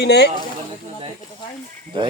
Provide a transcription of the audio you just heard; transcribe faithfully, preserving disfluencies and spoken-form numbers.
Ne.